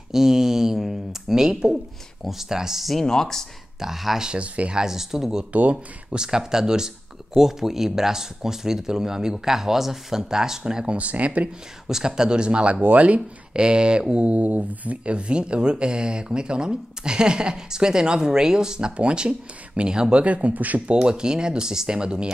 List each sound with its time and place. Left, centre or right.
0.1 s a sound: centre
2.2 s speech: centre
3.0 s speech: centre
3.8 s speech: centre
4.2 s speech: right
4.7 s speech: centre
5.5 s speech: right
6.1 s speech: centre
11.0 s speech: right
11.9 s speech: centre
12.8 s speech: right
13.5 s speech: right
20.2 s speech: right
20.8 s speech: right